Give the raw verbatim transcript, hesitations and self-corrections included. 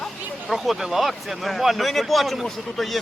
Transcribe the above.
Проходила акція нормально. Ми не культурно. бачимо, що тут є.